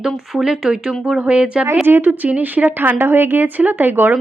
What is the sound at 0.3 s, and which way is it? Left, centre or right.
Speech, centre.